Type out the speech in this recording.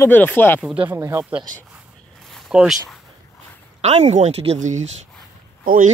Little bit of flap, it will definitely help this. Of course, I'm going to give these.